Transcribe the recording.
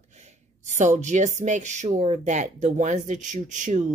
So just make sure that the ones that you choose